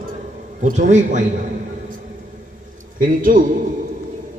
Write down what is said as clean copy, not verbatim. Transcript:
প্রথমেই পাই না, কিন্তু।